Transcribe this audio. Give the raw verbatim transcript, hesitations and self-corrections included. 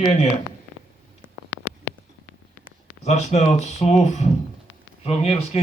Zacznę od słów żołnierskiej.